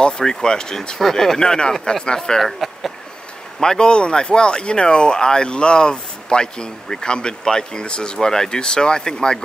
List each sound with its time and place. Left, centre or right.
0.0 s speech: centre
3.6 s speech: centre